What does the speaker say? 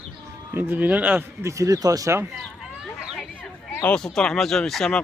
Hûn dibînin ev Dikili Taş e. Ew Sultan Ahmet Camisi hemen.